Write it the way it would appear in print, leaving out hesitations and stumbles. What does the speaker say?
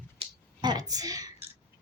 Evet.